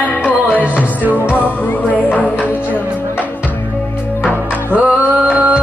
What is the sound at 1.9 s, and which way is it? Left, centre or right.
Music, left.